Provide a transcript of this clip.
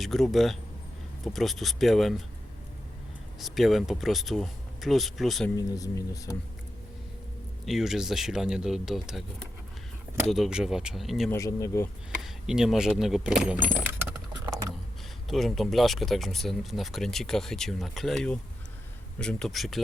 Grube, po prostu spięłem po prostu plus plusem, minus minusem i już jest zasilanie do tego, do dogrzewacza i nie ma żadnego problemu. No. Tu żem tą blaszkę tak żem sobie na wkręcikach chycił na kleju, żem to przykleił.